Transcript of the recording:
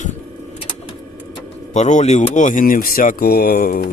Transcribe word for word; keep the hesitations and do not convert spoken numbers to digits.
Паролів, логінів, всякого.